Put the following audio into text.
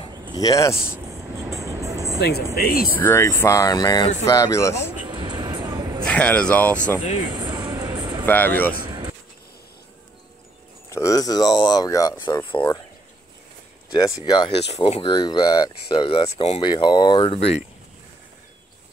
Yes. This thing's a beast. Great find, man. Fabulous. That is awesome. Dude. Fabulous. So this is all I've got so far. Jesse got his full groove axe, so that's gonna be hard to beat.